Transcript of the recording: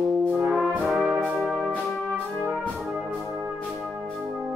(no speech)